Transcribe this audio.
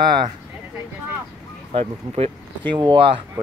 ใส่ขี้วัว